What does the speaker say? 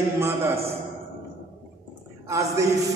Mothers as they.